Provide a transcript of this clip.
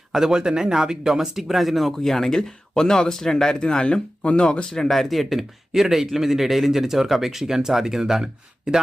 അതുപോലെ തന്നെ നാവിക് ഡൊമസ്റ്റിക് ബ്രാഞ്ചിനെ നോക്കുകയാണെങ്കിൽ 1 ഓഗസ്റ്റ് 2004-നും 1 ഓഗസ്റ്റ് 2008-നും ഈ ഒരു ഡേറ്റിലും ഇതിന്റെ ഇടയിലും ജനിച്ചവർക്ക് അപേക്ഷിക്കാൻ സാധിക്കുന്നതാണ്. ഇതാണ്.